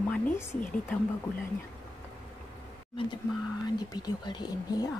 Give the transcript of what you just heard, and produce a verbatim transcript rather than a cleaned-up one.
Manis ya ditambah gulanya. Teman-teman, di video kali ini.